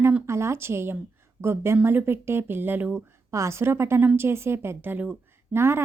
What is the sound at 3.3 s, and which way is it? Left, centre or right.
Speech, right.